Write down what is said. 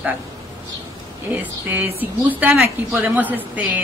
Si gustan, aquí podemos